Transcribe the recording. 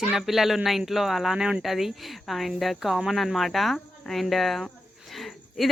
చిన్నపిల్లలు ఉన్న ఇంట్లో అలానే ఉంటుంది అండ్ కామన్ అనమాట. అండ్ ఇది.